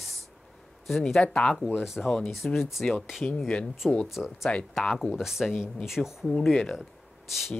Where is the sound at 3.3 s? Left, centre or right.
Centre.